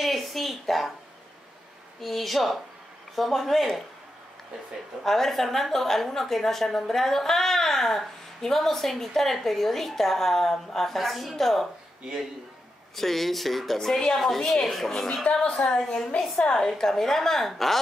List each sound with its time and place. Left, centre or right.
0.0 s a woman's voice: centre
2.0 s a woman's voice: centre
5.0 s a woman's voice: centre
12.9 s a woman's voice: centre
15.5 s a woman's voice: centre